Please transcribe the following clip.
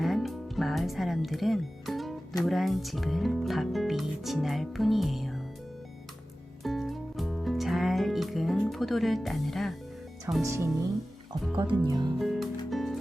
마을 사람들은 노란 집을 바삐 지날 뿐이에요. 잘 익은 포도를 따느라 정신이 없거든요.